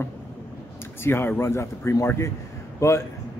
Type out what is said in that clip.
See how it runs after pre-market. But